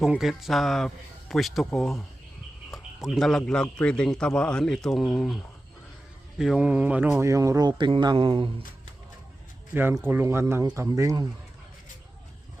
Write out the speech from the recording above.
Sungkit sa pwesto ko, pag nalaglag pwedeng tamaan itong yung ano, yung roofing ng yan, kulungan ng kambing.